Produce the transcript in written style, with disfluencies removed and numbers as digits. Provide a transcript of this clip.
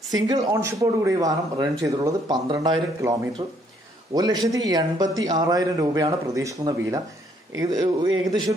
Single ഓൺഷിപ്പോട് കൂടി വാഹനം run ചെയ്തിട്ടുള്ളത് 12,000 കിലോമീറ്റർ. 1,86,000 രൂപയാണ് പ്രതീക്ഷിക്കുന്ന വില. ഇത് ഏകദേശം.